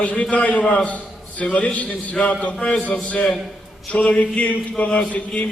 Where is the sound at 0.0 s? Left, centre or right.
Left.